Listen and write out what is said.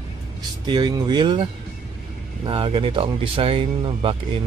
Steering wheel na ganito ang design back in